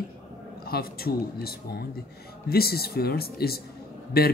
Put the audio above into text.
Have two this bond. This is first is.